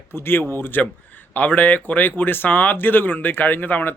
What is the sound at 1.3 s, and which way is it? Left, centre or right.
Speech, left.